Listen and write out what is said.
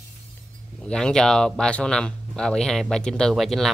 Gắn cho 3 số 5, 372, 394, 395.